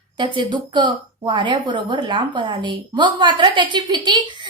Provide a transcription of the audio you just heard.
त्याचे दुःख वाऱ्याबरोबर लांब पळाले. मग मात्र त्याची भीती.